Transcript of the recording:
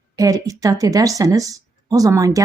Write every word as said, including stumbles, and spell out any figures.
Eğer itaat ederseniz o zaman.